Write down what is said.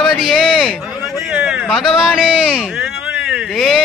பகவதியே பகவானே.